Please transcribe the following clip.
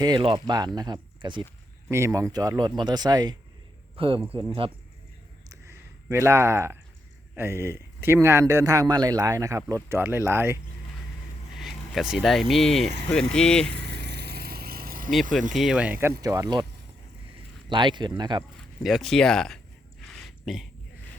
รอบบ้านนะครับกสิมีหมองจอดรถมอเตอร์ไซค์ เพิ่มขึ้นครับ เวลา ไอ้ทีมงานเดินทางมาหลาย ๆ นะครับรถจอดหลายๆก็สิได้มีพื้นที่ไว้ให้กันจอดรถ หลายขึ้นนะครับ เดี๋ยวเคลียร์ นี่